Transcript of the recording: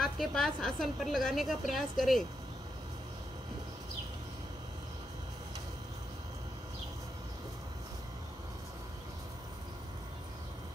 आपके पास आसन पर लगाने का प्रयास करें।